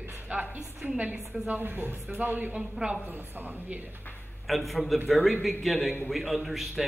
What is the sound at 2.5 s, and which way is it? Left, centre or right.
Speech, centre.